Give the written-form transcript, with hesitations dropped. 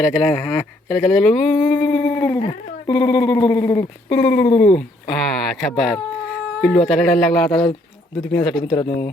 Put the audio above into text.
चला चला, हां, चला चला चला. हा, शाबास. पिल्लू आता रडायला लागला आता दूध पिण्यासाठी मित्रांनो.